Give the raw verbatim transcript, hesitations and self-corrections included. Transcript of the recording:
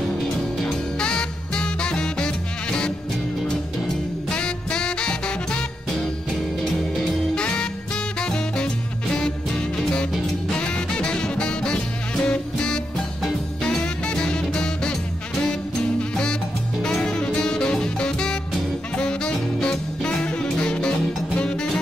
(no speech)